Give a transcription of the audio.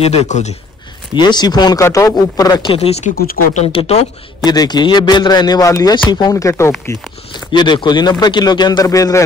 ये देखो जी, ये शिफॉन का टॉप ऊपर रखे थे इसकी कुछ कॉटन के टॉप। ये देखिए, ये बेल रहने वाली है शिफॉन के टॉप की। ये देखो जी, 90 किलो के अंदर बेल।